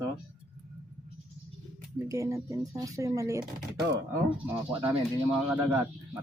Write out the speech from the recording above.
Bigay natin sa aso yung maliit. Ito, oh, mga kuha namin, hindi mga kadagat.